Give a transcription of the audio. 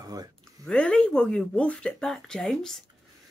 Really? Well, you wolfed it back, James.